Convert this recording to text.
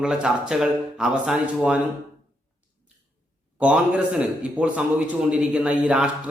ചർച്ചകൾ അവസാനിച്ചു പോകാനും കോൺഗ്രസിന് ഇപ്പോൾ സംഭവിച്ചുകൊണ്ടിരിക്കുന്ന ഈ